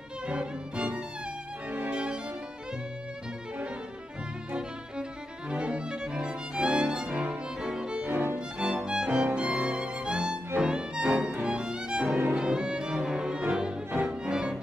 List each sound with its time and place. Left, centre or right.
0.3 s violin: right
1.7 s music: right
5.5 s music: right
12.4 s violin: centre
14.2 s music: centre